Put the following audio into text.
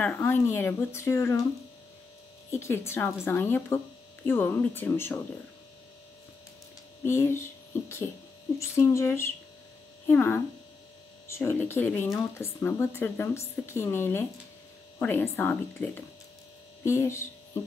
Aynı yere batırıyorum. İkili trabzan yapıp yuvamı bitirmiş oluyorum. 1, 2, 3 zincir. Hemen şöyle kelebeğin ortasına batırdım. Sık iğne ile oraya sabitledim. 1,